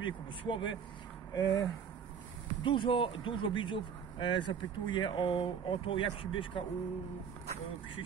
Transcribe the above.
Słowy. Dużo, dużo widzów zapytuje o to, jak się mieszka u Krzysia.